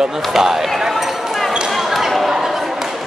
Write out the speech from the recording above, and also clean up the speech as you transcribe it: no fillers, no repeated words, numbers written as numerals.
On the thigh.